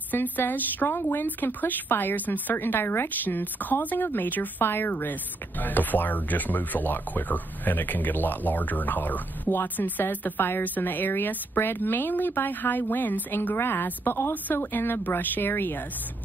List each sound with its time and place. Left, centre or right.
0.1 s speech: left